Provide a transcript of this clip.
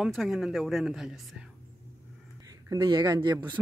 엄청 했는데 올해는 달렸어요. 근데 얘가 이제 무슨